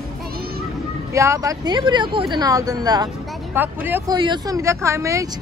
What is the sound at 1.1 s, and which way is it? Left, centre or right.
Speech, centre.